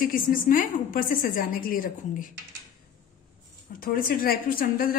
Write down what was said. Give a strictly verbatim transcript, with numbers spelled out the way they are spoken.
किशमिश मैं ऊपर से सजाने के लिए रखूंगी और थोड़े से ड्राई फ्रूट्स अंदर।